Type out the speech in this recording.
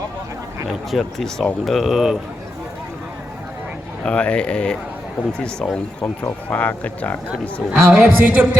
เชือกที่สองเด้อ ไอ้องค์ที่สองของช่อฟ้าก็จะขึ้นสู่ อ้าว FC จุ๊บ